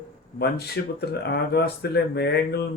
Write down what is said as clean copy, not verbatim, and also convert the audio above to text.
മനുഷ്യപുത്രൻ ആകാശത്തിലെ മേഘങ്ങളിൽ.